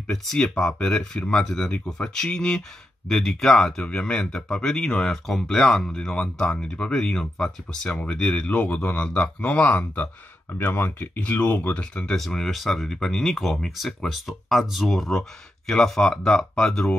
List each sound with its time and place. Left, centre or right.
0.1 s speech: centre
10.6 s speech: left; by 12.1 s centre
12.1 s speech: centre